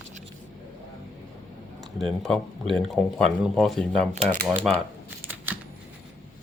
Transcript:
เหรียญของขวัญหลวงพ่อสิงห์ดำ800 บาท